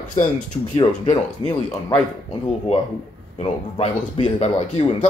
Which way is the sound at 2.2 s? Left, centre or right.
Left.